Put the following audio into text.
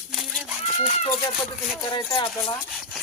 खूप सोप्या पद्धतीने करायचं आहे आपल्याला.